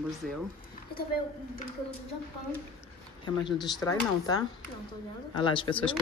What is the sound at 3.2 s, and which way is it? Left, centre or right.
Speech, centre.